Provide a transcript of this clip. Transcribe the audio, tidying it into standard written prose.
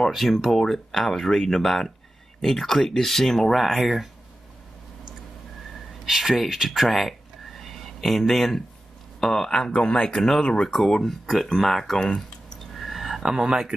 Part's important. I was reading about it. Need to click this symbol right here. Stretch the track. And then I'm going to make another recording. Cut the mic on. I'm going to make